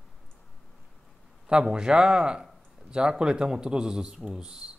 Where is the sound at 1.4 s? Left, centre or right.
Centre.